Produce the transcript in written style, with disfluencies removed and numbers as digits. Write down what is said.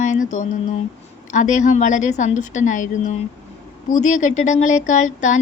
തോന്നുന്നു. അദ്ദേഹം വളരെ സന്തുഷ്ടനായിരുന്നു. പുതിയ കെട്ടിടങ്ങളേക്കാൾ താൻ.